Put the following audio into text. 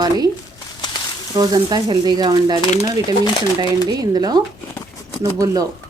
రోజంతా హెల్తీగా ఉండాలి. ఎన్నో విటమిన్స్ ఉంటాయండి ఇందులో, నువ్వుల్లో.